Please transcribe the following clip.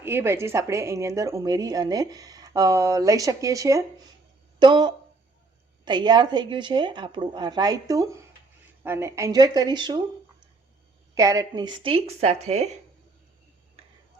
એ veggies આપણે એની અંદર ઉમેરી અને લઈ શકીએ છીએ. તો તૈયાર થઈ ગયું છે આપણું આ રાયતું અને એન્જોય કરીશું કેરેટની સ્ટીક સાથે.